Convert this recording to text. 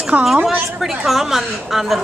Calm. He walks pretty calm on the